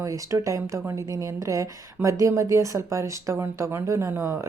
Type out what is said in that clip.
ಎಷ್ಟು ಟೈಮ್ ತೊಗೊಂಡಿದ್ದೀನಿ ಅಂದರೆ, ಮಧ್ಯೆ ಮಧ್ಯೆ ಸ್ವಲ್ಪ ರೆಸ್ಟ್ ತೊಗೊಂಡು ತೊಗೊಂಡು ನಾನು.